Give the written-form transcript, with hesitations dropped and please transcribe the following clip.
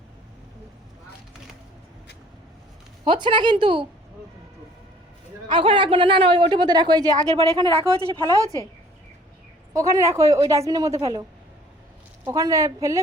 হচ্ছে না কিন্তু। আর ওখানে রাখবো না, না না, ওইটার মধ্যে রাখো। এই যে আগের বার এখানে রাখা হয়েছে, সে ফেলা হয়েছে, ওখানে রাখো, ওই ডাস্টবিনের মধ্যে ফেলো। ওখানে ফেললে।